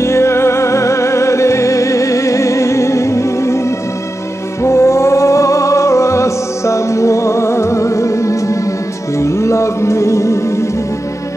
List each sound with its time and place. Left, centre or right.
0.0 s music: left